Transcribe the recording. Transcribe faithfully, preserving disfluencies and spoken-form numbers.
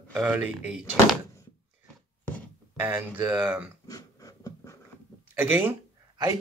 Early eighties. And um, again, I